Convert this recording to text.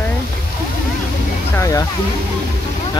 Sao vậy?